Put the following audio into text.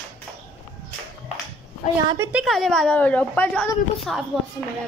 और यहाँ पे इतने काले बादल हो रहे हैं, ऊपर जाओ तो बिल्कुल साफ मौसम हो रहा है।